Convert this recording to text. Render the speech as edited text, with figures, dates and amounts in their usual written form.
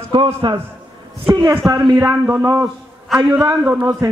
Cosas, sin estar mirándonos, ayudándonos en